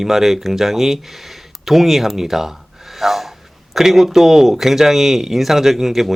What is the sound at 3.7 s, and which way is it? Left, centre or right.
Speech, centre.